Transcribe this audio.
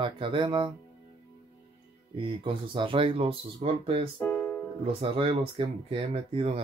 Cadena, y con sus arreglos, sus golpes, los arreglos que he metido en